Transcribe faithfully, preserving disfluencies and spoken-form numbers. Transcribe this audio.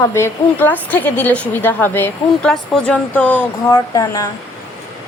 হবে, কোন ক্লাস থেকে দিলে সুবিধা হবে, কোন ক্লাস পর্যন্ত ঘর টানা।